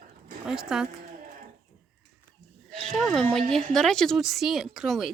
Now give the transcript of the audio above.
Ось так. Що ви мої? До речі, тут всі кролиці.